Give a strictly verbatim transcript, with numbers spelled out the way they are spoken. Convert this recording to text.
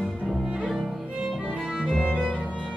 (no speech)